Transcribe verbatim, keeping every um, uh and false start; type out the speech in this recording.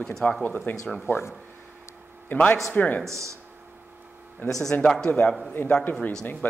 We can talk about the things that are important. In my experience, and this is inductive, inductive reasoning, but